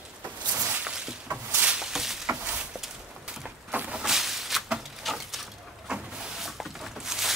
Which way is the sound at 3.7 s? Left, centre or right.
Right.